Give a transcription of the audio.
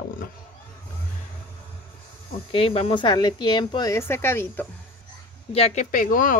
Uno. Ok, vamos a darle tiempo de secadito. Ya que pegó,